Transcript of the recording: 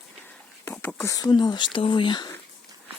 Папа косу налаштовує.